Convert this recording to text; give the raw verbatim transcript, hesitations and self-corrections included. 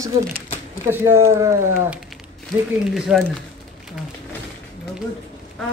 It's good because you are uh, making this one. Uh, no good.